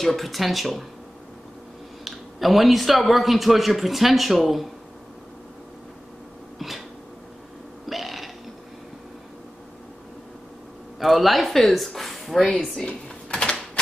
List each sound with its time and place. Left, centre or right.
0.0 s speech: centre
2.0 s speech: centre
7.9 s burping: centre
11.0 s speech: centre
12.7 s typing: centre